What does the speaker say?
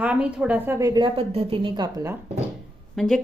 हा मी थोडासा वेगळ्या पद्धतीने कापला, म्हणजे.